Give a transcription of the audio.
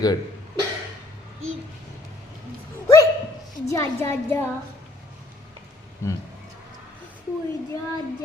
Good. Ja ja ja. Ja.